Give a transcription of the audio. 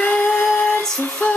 So.